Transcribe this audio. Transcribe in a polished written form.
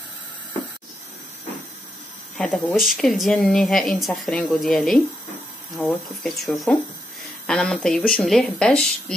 هذا هو الشكل ديال النهائي نتاع خرينكو ديالي، ها هو كيف كتشوفوا. أنا ما نطيبوش مليح باش.